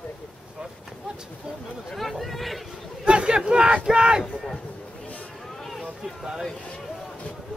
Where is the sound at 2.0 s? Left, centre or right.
Centre.